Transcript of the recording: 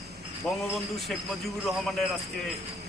বঙ্গবন্ধু শেখ মুজিবুর রহমানের আজকে